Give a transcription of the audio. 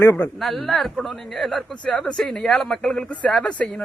நல்லா இருக்கணும். நீங்க எல்லாருக்கும் சேவை செய்யணும், ஏழை மக்களுக்கு சேவை செய்யணும்.